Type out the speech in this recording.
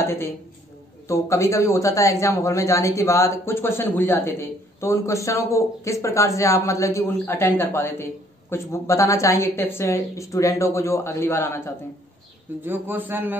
जाते थे तो कभी कभी होता था एग्जाम हॉल में जाने के बाद कुछ क्वेश्चन भूल जाते थे, तो उन क्वेश्चनों को किस प्रकार से आप मतलब कि उन अटेंड कर पाते थे, कुछ बताना चाहेंगे टिप्स स्टूडेंटों को जो अगली बार आना चाहते हैं? जो क्वेश्चन मैं।